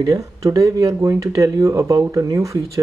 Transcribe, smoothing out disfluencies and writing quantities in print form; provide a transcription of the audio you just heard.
Today we are going to tell you about a new feature.